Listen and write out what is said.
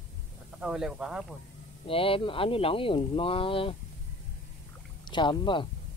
Nakahuli ko kahapon. Eh, ano lang yun, mga chamba.